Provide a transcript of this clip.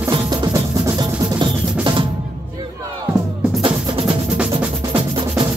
(no speech)